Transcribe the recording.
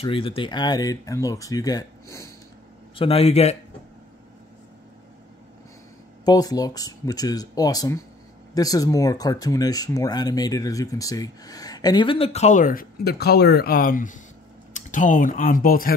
That they added, and look, so now you get both looks, which is awesome. This is more cartoonish, more animated, as you can see. And even the color tone on both heads.